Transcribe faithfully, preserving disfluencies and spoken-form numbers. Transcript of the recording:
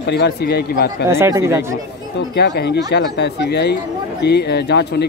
परिवार सीबीआई की बात कर रहे हैं, तो क्या कहेंगे, क्या लगता है सीबीआई की जांच होने?